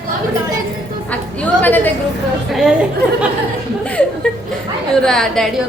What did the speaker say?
ಇವ್ರ ಮನೆದೇ ಗ್ರೂಪ್, ಇವರ ಡ್ಯಾಡಿ.